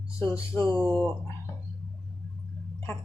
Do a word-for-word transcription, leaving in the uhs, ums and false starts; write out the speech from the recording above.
สู้ๆ ทัก